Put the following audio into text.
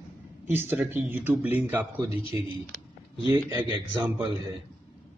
इस तरह की यूट्यूब लिंक आपको दिखेगी। ये एक एग्जाम्पल है।